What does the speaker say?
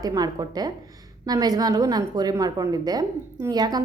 ಮಾಡಿಕೊಟ್ಟೆ. ನಮ್ಮ ಯಜಮಾನ್ರಿಗೂ ನಾನು ಪೂರಿ ಮಾಡ್ಕೊಂಡಿದ್ದೆ. ಯಾಕಂದ್ರೆ.